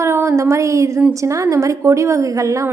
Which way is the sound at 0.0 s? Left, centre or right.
Right.